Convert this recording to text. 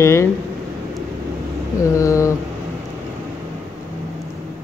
And.